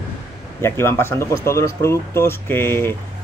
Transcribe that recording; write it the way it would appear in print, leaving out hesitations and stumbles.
Y aquí van pasando pues todos los productos que